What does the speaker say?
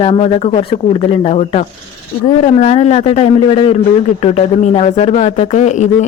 അതൊക്കെ കുറച്ച് കൂടുതലുണ്ടാവും കേട്ടോ. ഇത് റമദാനല്ലാത്ത ടൈമിൽ ഇവിടെ വരുമ്പോഴും കിട്ടും കേട്ടോ. ഇത് മീനാ ബസാർ ഭാഗത്തൊക്കെ ഇത്